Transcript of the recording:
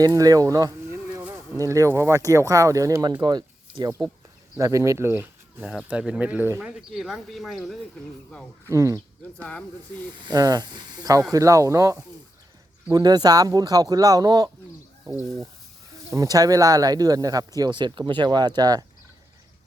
น้นเร็วเนาะ มันเน้นเร็วแล้ว เน้นเร็วเพราะว่าเกี่ยวข้าวเดี๋ยวนี้มันก็เกี่ยวปุ๊บได้เป็นเม็ดเลยนะครับได้เป็นเม็ดเลย ไม้ตะกี้ล้างปีใหม่มันได้ขึ้นเรา อืม เดือน3เดือน4 เออเขาคือเหล้าเนาะบุญเดือน3บุญเขาคือเหล้าเนาะโอ้มันใช้เวลาหลายเดือนนะครับ เกี่ยวเสร็จก็ไม่ใช่ว่าจะ